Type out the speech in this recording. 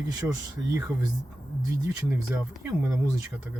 Тільки що ж їхав, дві дівчини взяв, і у мене музичка така.